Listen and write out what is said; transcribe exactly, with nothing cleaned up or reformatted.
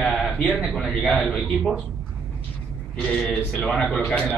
Viernes con la llegada de los equipos, que se lo van a colocar en la